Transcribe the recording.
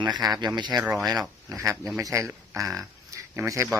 นะครับ ยังไม่ใช่ร้อยหรอกนะครับ ยังไม่ใช่